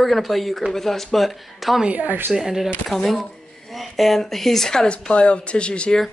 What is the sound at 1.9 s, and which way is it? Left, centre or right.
Speech, right.